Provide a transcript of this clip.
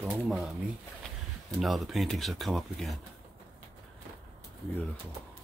Oh, mommy. And now the paintings have come up again. Beautiful.